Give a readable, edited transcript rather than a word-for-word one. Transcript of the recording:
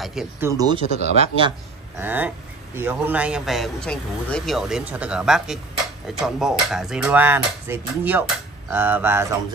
Cải thiện tương đối cho tất cả các bác nha. Đấy. Thì hôm nay em về cũng tranh thủ giới thiệu đến cho tất cả các bác cái trọn bộ cả dây loa này, dây tín hiệu và dòng.